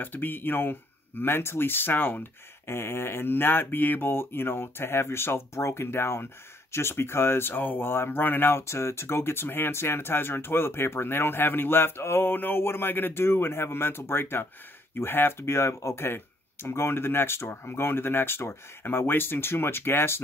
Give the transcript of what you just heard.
Have to be, mentally sound and not be able, to have yourself broken down just because, oh, well, I'm running out to go get some hand sanitizer and toilet paper and they don't have any left. Oh, no, what am I going to do? And have a mental breakdown. You have to be able, okay, I'm going to the next store. I'm going to the next store. Am I wasting too much gas?